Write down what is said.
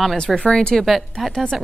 Is referring to, but that doesn't.